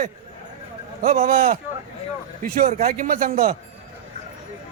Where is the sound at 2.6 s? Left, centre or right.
Right.